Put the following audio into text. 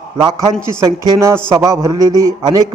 लाखांची संख्येनं सभा भरलेली, अनेक.